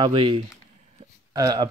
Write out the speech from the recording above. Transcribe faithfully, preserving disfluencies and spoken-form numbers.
Probably a, a